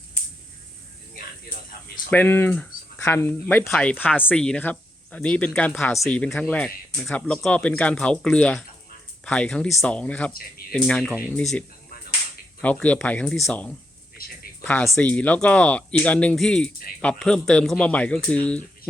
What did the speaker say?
เป็นคันไม้ไผ่ผ่าสี่นะครับ อันนี้เป็นการผ่าสี่เป็นครั้งแรกนะครับ แล้วก็เป็นการเผาเกลือ ไผ่ครั้งที่สองนะครับ เป็นงานของนิสิต เผาเกลือไผ่ครั้งที่สอง ผ่าสี่แล้วก็อีกอันหนึ่งที่ปรับเพิ่มเติมเข้ามาใหม่ก็คือ